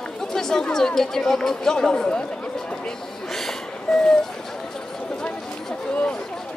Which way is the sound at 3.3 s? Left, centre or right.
Centre.